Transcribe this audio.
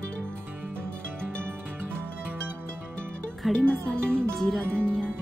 खड़े मसाले में जीरा, धनिया,